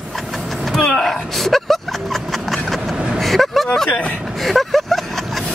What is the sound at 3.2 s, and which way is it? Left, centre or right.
Vehicle, centre.